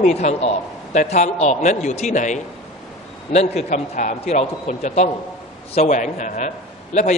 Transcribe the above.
มีทางออกแต่ทางออกนั้นอยู่ที่ไหน นั่นคือคำถามที่เราทุกคนจะต้องแสวงหาและพย